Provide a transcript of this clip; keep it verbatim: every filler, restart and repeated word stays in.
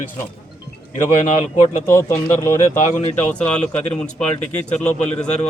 పిలిచినాం. ఇరవై నాలుగు కోట్లతో తొందరలోనే తాగునీటి అవసరాలు కదిరి మున్సిపాలిటీకి చెర్లోపల్లి రిజర్వ్.